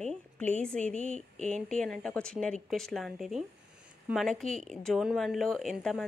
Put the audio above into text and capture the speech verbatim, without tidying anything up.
Please ఇది ఏంటి అని అంటే ఒక చిన్న రిక్వెస్ట్ లాంటిది. మనకి జోన్ వన్లో ఎంతమంది.